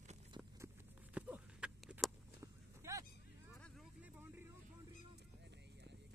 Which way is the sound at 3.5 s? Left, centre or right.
Centre.